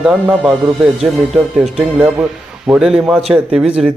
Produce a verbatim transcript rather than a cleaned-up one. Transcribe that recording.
સમાધાનના ભાગરૂપે જે metre testing lab બોડેલીમાં છે, તેવી જ રીતે.